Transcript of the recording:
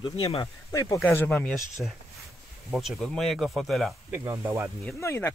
Nie ma. No i pokażę Wam jeszcze boczek od mojego fotela. Wygląda ładnie. No i na